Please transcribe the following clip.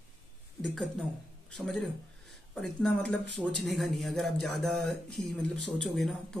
दिक्कत ना हो, समझ रहे हो। और इतना मतलब सोचने का नहीं है, अगर आप ज़्यादा ही मतलब सोचोगे ना तो।